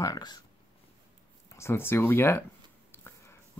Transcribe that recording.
Packs. So let's see what we get.